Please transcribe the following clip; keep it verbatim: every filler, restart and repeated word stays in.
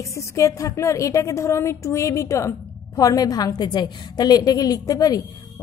X square থাকলো, আর এটাকে ধরো আমি two A B ফর্মে ভাঙতে চাই, তাহলে এটাকে লিখতে পারি।